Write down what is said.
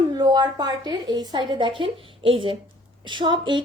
Lower পার্টের এই সাইডে দেখেন, এই যে সব এই।